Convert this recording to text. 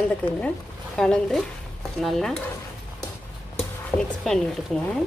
கலந்துக்குங்க. கலந்து நல்லா மிக்ஸ் பண்ணி விட்டுக்குவோம்.